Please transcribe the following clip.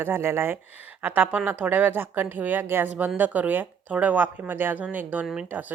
झालेला आहे. आता आपण थोड्या वेळ झाकण ठेवूया, गॅस बंद करूया. थोड्या वाफेमध्ये अजून 1-2 मिनिट असं.